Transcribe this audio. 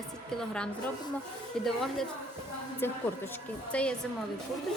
10 кг. Зробимо відеогляд цих курточків. Це є зимові курточки.